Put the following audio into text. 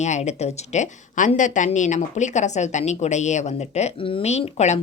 எடுத்து வச்சுட்டு அந்த தண்ணி நம்ம புளிக்கரைசல் தண்ணி கூடயே வந்துட்டு மீன் குழம்பு.